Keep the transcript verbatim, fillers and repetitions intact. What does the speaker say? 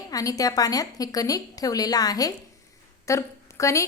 आणि त्या पाण्यात हे कणिक ठेवलेलं आहे. तर कणिक.